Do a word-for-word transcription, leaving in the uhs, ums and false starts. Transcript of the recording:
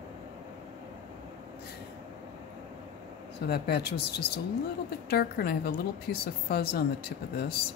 So that batch was just a little bit darker, and I have a little piece of fuzz on the tip of this.